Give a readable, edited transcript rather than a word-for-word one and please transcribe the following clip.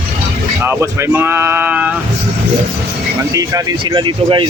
Tapos may mga mantika din sila dito, guys.